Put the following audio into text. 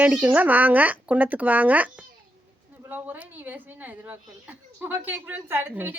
வேண்டிக்கோங்க, வாங்க குண்டத்துக்கு வாங்க. இவ்வளோ உரை நீ பேசுவீன்னு நான் எதிர்பார்க்கல. ஓகே ஃப்ரெண்ட்ஸ், அடுத்த வீடியோ.